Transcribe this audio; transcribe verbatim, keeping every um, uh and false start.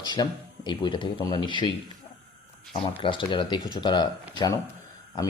ছিলাম এই বইটা থেকে। তোমরা নিশ্চয়ই আমার ক্লাসটা যারা দেখেছো তারা জানো। আমি।